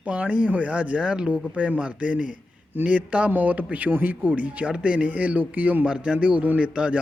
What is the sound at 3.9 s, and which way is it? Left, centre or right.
A man's voice, right.